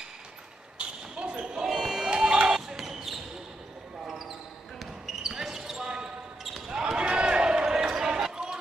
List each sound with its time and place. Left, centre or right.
0.7 s basketball bounce: right
1.7 s a sound: centre
2.2 s basketball bounce: centre